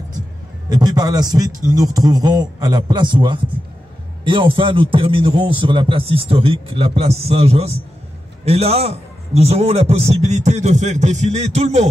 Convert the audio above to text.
Et puis par la suite, nous nous retrouverons à la place Wart. Et enfin, nous terminerons sur la place historique, la place Saint-Josse. Et là, nous aurons la possibilité de faire défiler tout le monde.